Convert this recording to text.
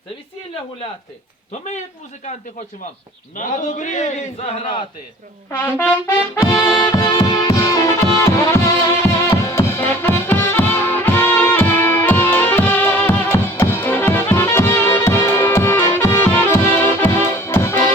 Це весілля гуляти. То ми, як музиканти, хочемо вам на добрий день заграти.